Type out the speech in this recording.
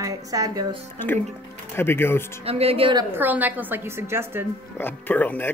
Alright, sad ghost. Happy ghost. I'm gonna give it a pearl necklace like you suggested. A pearl necklace.